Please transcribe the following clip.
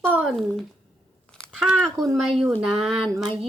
คน ถ้าคุณมาอยู่นานมา